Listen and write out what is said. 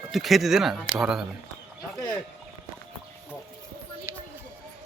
তুই খেতে দে না, ধরা যাবে।